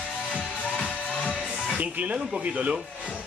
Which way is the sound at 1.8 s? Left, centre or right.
Right.